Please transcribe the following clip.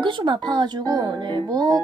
목이 좀 아파가지고, 네, 목.